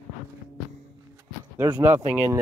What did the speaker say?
There's nothing in